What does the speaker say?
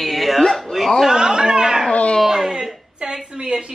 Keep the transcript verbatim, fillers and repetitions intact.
Yeah, we oh. told her. Text me if she.